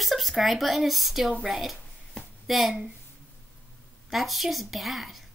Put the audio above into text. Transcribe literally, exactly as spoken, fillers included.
Subscribe button is still red, then that's just bad.